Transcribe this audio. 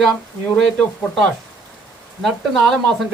Muriate of potash നട്ട് 4 മാസം.